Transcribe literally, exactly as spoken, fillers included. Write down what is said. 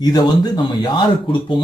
இதை வந்து நம்ம யாருக்கு கொடுப்போமோ.